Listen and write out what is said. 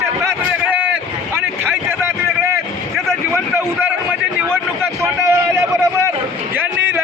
दात वेगळे आहेत आणि खायचे दात वेगळे आहेत. त्याचं जिवंत उदाहरण म्हणजे निवडणुका तोंडावर आल्याबरोबर यांनी.